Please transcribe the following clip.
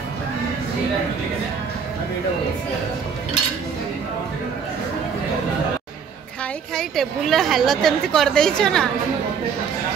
ଖାଇ ଖାଇ ଟେବୁଲର ହାଲତ ଏମିତି କରିଦେଇଛ ନା।